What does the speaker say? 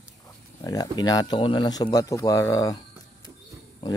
Wala, pinatong ko na lang sa bato para.